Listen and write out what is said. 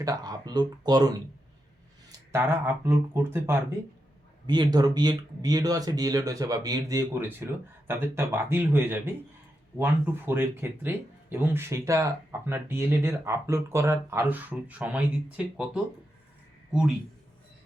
সেটা আপলোড করনি, তারা আপলোড করতে পারবে। বিএড ধরো বিএডও আছে, ডিএলএডও আছে, বা বিএড দিয়ে করেছিল, তাদেরটা বাতিল হয়ে যাবে 1 to 4-এর ক্ষেত্রে। এবং সেটা আপনার ডিএলএড এর আপলোড করার আরও সময় দিচ্ছে কত? 20।